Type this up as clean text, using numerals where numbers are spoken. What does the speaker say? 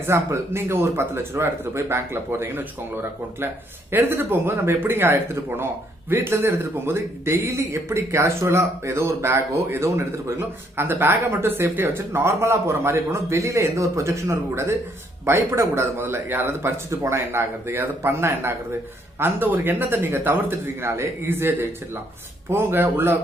Example, நீங்க ஒரு 10 லட்ச ரூபாய் எடுத்துட்டு போய் பேங்க்ல போறீங்கன்னு வச்சுக்கோங்களேன். ஒரு அக்கௌண்ட்ல எடுத்துட்டு போகும்போது நம்ம எப்படிங்க எடுத்துட்டு போனோம்? வீட்ல இருந்து எடுத்துட்டு போகும்போது டெய்லி எப்படி கேஷுவலா ஏதோ ஒரு பேக்கோ ஏதோ ஒன்று எடுத்துட்டு போறீங்களோ அந்த பேக்கை மட்டும் சேஃப்டியா வச்சுட்டு நார்மலா போற மாதிரி போகணும். வெளியில எந்த ஒரு ப்ரொஜெக்ஷனும் இருக்கக்கூடாது, பயப்படக்கூடாது. முதல்ல யாராவது பறிச்சுட்டு போனா என்ன ஆகுறது, யாராவது பண்ணா என்ன ஆகுறது, அந்த ஒரு எண்ணத்தை நீங்க தவிர்த்துட்டீங்கனாலே ஈஸியா ஜெயிச்சிடலாம். போங்க உள்ள.